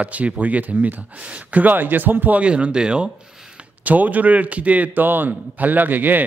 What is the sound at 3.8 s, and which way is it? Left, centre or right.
Speech, right.